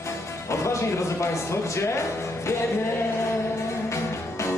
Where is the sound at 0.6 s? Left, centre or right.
Left.